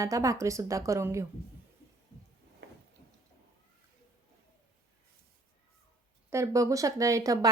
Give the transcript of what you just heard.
आता भाकरीसुद्धा करून घेऊ. तर बघू शकता इथं.